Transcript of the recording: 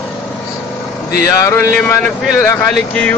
ديار لمن في الخلق.